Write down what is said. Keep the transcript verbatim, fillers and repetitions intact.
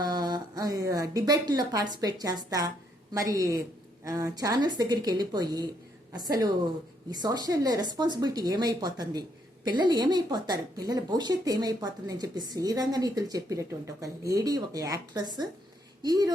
డిబేట్లో పార్టిసిపేట్ చేస్తా మరి ఛానల్స్ దగ్గరికి వెళ్ళిపోయి అసలు ఈ సోషల్ రెస్పాన్సిబిలిటీ ఏమైపోతుంది, పిల్లలు ఏమైపోతారు, పిల్లల భవిష్యత్తు ఏమైపోతుంది అని చెప్పి శ్రీరంగనీతులు చెప్పినటువంటి ఒక లేడీ, ఒక యాక్ట్రెస్ ఈ.